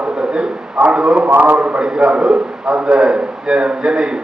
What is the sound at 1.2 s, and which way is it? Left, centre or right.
Speech, right.